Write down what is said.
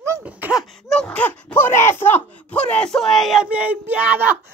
Nunca, nunca. Por eso ella me ha enviado.